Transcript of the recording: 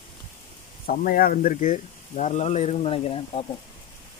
செம்மையாக வந்திருக்கு, வேறு லெவலில் இருக்கும்னு நினைக்கிறேன். பார்ப்போம்.